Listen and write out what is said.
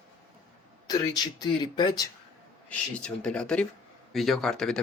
3, 4, 5, 6 вентиляторів. Відеокарта від